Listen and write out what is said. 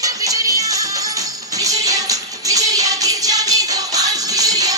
बिजुरिया बिजुरिया गिर जाने दो आज बिजुरिया।